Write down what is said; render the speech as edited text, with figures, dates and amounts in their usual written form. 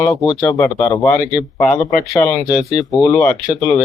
కూర్చోబెడతారు. వారికి పాద ప్రక్షాళన చేసి పూలు అక్షతలు.